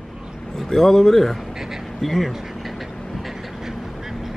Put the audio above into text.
They all over there. You can hear 'em.